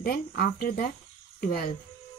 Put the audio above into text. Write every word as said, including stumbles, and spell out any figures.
Then after that twelve.